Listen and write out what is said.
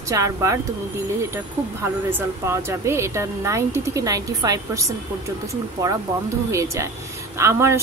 4 বার তুমি দিলে এটা খুব ভালো রেজাল্ট পাওয়া যাবে। এটা 90 থেকে 95% পর্যন্ত চুল পড়া বন্ধ হয়ে যায়। আমার।